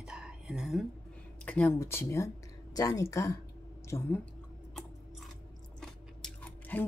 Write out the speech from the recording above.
얘는 그냥 무치면 짜니까 좀.